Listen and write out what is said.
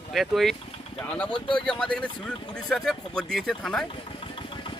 তো এই জানা বলতে ওই যে আমাদের এখানে সিভিল পুলিশ আছে, খবর দিয়েছে থানায়।